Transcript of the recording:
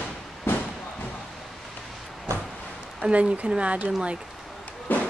And then you can imagine like